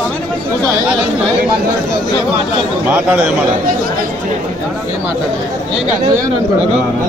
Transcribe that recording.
మాట్లాడే.